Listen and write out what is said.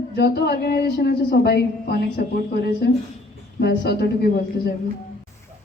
যত অর্গানাইজেশন আছে সবাই অনেক সাপোর্ট করেছে, ব্যাস অতটুকুই বলতে চাইবো।